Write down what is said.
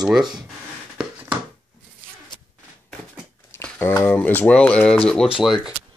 With, as well as it looks like